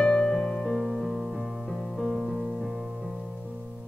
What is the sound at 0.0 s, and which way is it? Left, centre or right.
Music, centre.